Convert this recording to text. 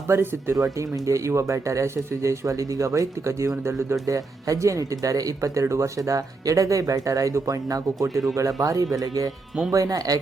ಅಬ್ಬರಿಸುತ್ತಿರುವ team India ಯುವ batter ಯಶಸ್ವಿ ಜೈಸ್ವಾಲ್ ಇದೀಗ ವೈಯಕ್ತಿಕ ಜೀವನದಲ್ಲೂ ದೊಡ್ಡ ಹೆಜ್ಜೆಯನ್ನಿಟ್ಟಿದ್ದಾರೆ. 22 ವರ್ಷದ ಎಡಗೈ ಬ್ಯಾಟರ್ 5.4 ಕೋಟಿ ರುಗಳ ಭಾರೀ ಬೆಲೆಗೆ ಮುಂಬೈನ.